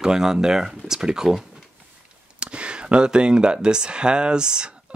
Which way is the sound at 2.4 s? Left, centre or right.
Right.